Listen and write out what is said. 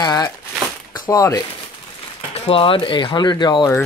Clawed it. Clawed a $100.